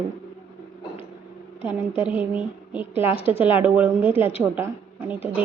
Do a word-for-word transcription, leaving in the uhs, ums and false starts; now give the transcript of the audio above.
त्यानंतर हे मी एक लास्टचा लाडू वळून घेतला छोटा आणि तो.